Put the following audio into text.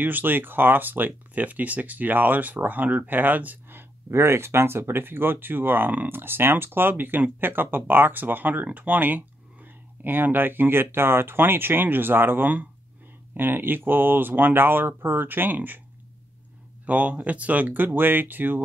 Usually costs like $50, $60 for 100 pads. Very expensive, but if you go to Sam's Club, you can pick up a box of 120, and I can get 20 changes out of them, and it equals $1 per change. So it's a good way to